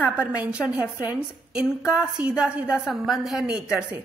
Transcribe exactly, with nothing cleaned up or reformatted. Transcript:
यहाँ पर मेंशन है फ्रेंड्स, इनका सीधा सीधा संबंध है नेचर से।